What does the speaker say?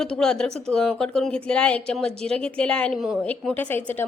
तुकडं अद्रकचं cut करून घेतलेला आहे, एक चम्मच जिरं घेतलेला आहे आणि एक मोठ्या साईजचं.